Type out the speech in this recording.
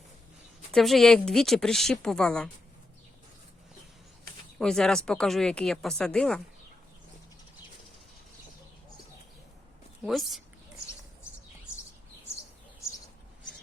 Це вже я їх двічі прищіпувала. Ось зараз покажу, які я посадила. Ось.